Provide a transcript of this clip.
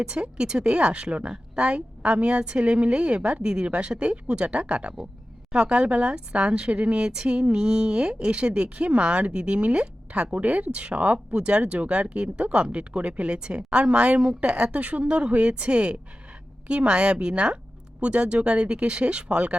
কিছুতেই আসলো না। তাই আমি আর ছেলে মিলেই এবার দিদির বাসাতেই পূজাটা কাটাবো। সকালবেলা স্নান সেরে নিয়েছি, নিয়ে এসে দেখি মা আর দিদি মিলে ঠাকুরের সব পূজার জোগাড় কিন্তু কমপ্লিট করে ফেলেছে। আর মায়ের মুখটা এত সুন্দর হয়েছে, কি মায়াবী না! পূজার জোগাড় এদিকে শেষ, ফল।